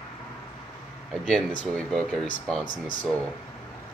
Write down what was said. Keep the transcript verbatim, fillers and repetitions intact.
Again, this will evoke a response in the soul.